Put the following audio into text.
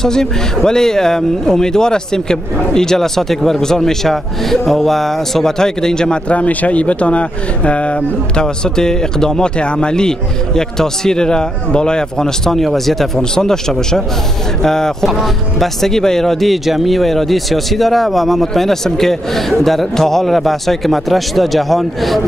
سازیم، ولی امیدوار هستیم که این جلسات که برگزار می‌شه و صحبت هایی که در اینجا مطرح می‌شه، ای بتانه توسط اقدامات عملی یک تاثیر را بالای افغانستان یا وضعیت افغانستان داشته باشه. خب، بستگی به اراده جمعی و اراده سیاسی داره و من مطمئن هستم که در تا حال را بحث که مطرح شده، جهان.